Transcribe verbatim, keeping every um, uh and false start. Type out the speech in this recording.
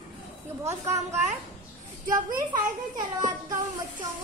ये बहुत काम का है। जब भी साइकिल चलवाता हूँ बच्चों को।